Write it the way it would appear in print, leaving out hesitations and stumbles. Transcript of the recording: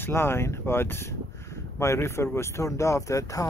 Line, but my reefer was turned off that time.